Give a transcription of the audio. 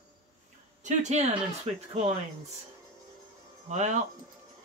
210 and sweep the coins. Well,